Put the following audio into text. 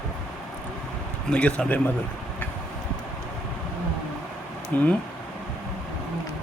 இன்றைக்கி சண்டே மாதிரி இருக்கு. ம்.